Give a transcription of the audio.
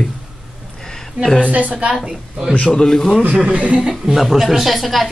Να προσθέσω κάτι. Μισό το λίγο. Να προσθέσω κάτι.